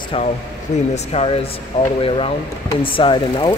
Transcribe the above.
How clean this car is all the way around, inside and out.